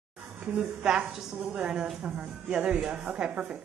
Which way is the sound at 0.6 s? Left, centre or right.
Centre.